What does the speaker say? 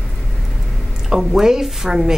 away from me.